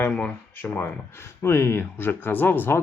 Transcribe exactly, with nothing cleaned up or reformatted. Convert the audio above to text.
Маємо, що маємо. Ну і вже казав, згадував.